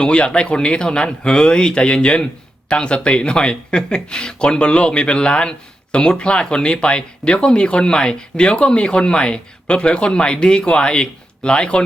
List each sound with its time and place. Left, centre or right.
0.0 s speech: centre